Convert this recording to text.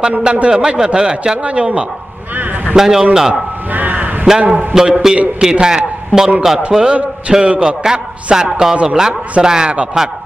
ប៉ុន្តែដឹងធ្វើម៉េចបើត្រូវអញ្ចឹងញោមណាញោមណាហ្នឹងដូចពាក្យគេថាបុណ្យក៏ធ្វើឈើក៏កាប់សត្វក៏សម្លាប់ស្រាក៏ផឹក។